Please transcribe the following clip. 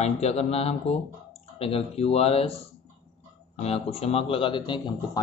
Find क्या करना है हमको, ट्रायंगल QRS, हम यहाँ क्वेश्चन मार्क लगा देते हैं कि हमको।